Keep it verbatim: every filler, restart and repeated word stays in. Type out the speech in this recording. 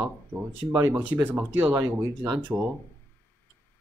어, 신발이 막 집에서 막 뛰어다니고 뭐 이러진 않죠.